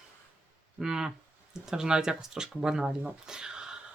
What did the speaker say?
Це вже навіть якось трошки банально.